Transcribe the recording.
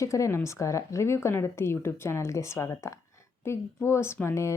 ವೀಕ್ಷಕರೇ ನಮಸ್ಕಾರ, ರಿವ್ಯೂ ಕನ್ನಡತಿ ಯೂಟ್ಯೂಬ್ ಚಾನಲ್ಗೆ ಸ್ವಾಗತ. ಬಿಗ್ ಬಾಸ್ ಮನೆಯಲ್ಲಿ.